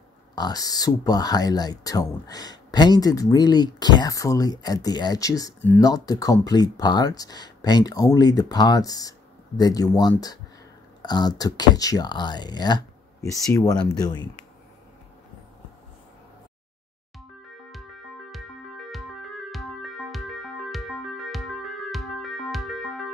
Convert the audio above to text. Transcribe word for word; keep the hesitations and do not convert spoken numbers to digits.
a super highlight tone. Paint it really carefully at the edges, not the complete parts. Paint only the parts that you want, uh, to catch your eye. Yeah, you see what I'm doing.